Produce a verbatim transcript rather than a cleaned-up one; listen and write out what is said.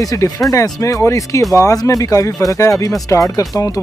सी different है इसमें और इसकी आवाज़ में भी काफ़ी फ़र्क है। अभी मैं स्टार्ट करता हूँ तो।